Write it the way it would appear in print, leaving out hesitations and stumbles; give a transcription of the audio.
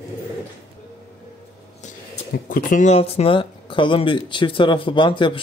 Kutunun altına kalın bir çift taraflı bant yapıştırıyorum.